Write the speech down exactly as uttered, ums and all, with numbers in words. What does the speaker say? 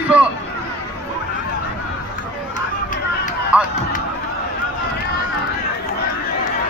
Ah.